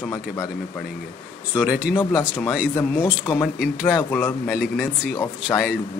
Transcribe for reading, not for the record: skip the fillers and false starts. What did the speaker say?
के बारे में पढ़ेंगे। So retinoblastoma is the most common intraocular malignancy of child.